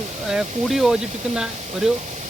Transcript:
കൂടി യോജിപ്പിക്കുന്ന ഒരു